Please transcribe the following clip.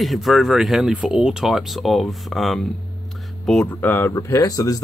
Very, very handy for all types of board repair. So there's